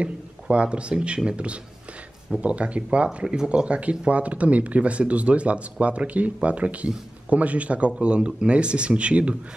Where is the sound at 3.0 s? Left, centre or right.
Centre.